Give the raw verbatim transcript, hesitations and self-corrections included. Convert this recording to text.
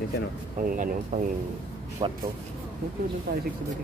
Ano? Pang ano, pang kwarto. Tutulong tayo six.